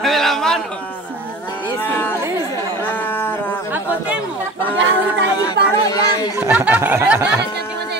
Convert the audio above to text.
De la mano. Acostemos. Ya ahorita disparó ya.